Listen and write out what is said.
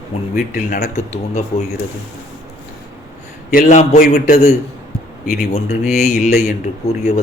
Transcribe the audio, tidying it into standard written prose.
உன் வீட்டில் நடக்க துவங்கப் போகிறது. எல்லாம் போய்விட்டது, இனி ஒன்றுமே இல்லை என்று கூறியவர்.